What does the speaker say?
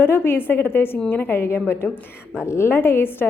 ഓരോ പീസൊക്കെ എടുത്ത് വെച്ച് ഇങ്ങനെ കഴിക്കാൻ പറ്റും. നല്ല ടേസ്റ്റ്.